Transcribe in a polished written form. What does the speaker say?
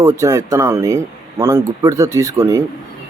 వచ్చిన విత్తనాలని మనం గుప్పెడితో తీసుకొని.